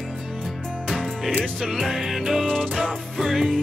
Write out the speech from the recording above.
It's the land of the free.